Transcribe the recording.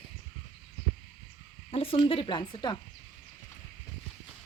നല്ല സുന്ദരി പ്ലാന്റ്സ് കേട്ടോ.